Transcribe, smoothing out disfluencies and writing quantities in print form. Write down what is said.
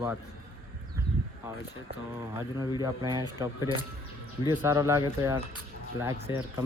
વાત આવે છે. તો આજનો વીડિયો આપણે અહીંયા સ્ટોપ કરીએ. વીડિયો સારો લાગે તો યાર લાઈક, શેર, comment.